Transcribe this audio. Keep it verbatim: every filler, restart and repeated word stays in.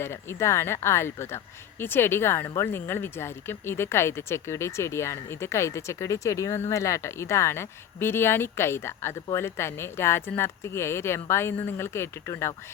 ഇതാണ് അത്ഭുതം. ഈ ചെടി കാണുമ്പോൾ നിങ്ങൾ വിചാരിക്കും ഇത് കൈതച്ചക്കയുടെ ചെടിയാണ്. ഇത് കൈതച്ചക്കയുടെ ചെടിയൊന്നുമല്ല കേട്ടോ, ഇതാണ് ബിരിയാണി കൈത. അതുപോലെ തന്നെ രാജനർത്തകിയായ രംഭ എന്ന് നിങ്ങൾ കേട്ടിട്ടുണ്ടാവും.